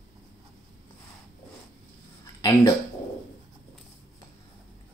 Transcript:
And.